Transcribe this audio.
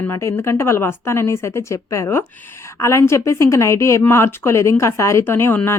అనమాట. ఎందుకంటే వాళ్ళు వస్తాననేసి అయితే చెప్పారు. అలా అని చెప్పేసి ఇంకా నైటీ ఏం మార్చుకోలేదు, ఇంకా ఆ శారీతోనే ఉన్నాను.